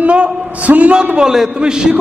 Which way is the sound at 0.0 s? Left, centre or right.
Right.